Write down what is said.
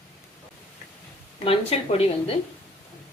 மஞ்சள் பொடி வந்து.